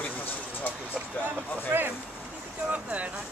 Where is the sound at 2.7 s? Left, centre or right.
Right.